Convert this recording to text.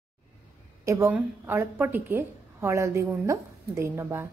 ଏବଂ ଅଳ୍ପ ଟିକେ ହଳଦୀ ଗୁଣ୍ଡ ଦେଇନେବା।